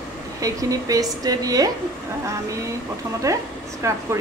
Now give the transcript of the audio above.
সেইখিনি পেষ্টে দিয়ে আমি প্ৰথমতে স্ক্ৰাব কৰিম।